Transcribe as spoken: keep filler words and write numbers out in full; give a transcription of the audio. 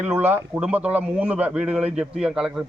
ഉള്ള കുടുംബത്തുള്ള മൂന്ന് വീടുകളെയും ജപ്തി ചെയ്യാൻ കളക്ടർ.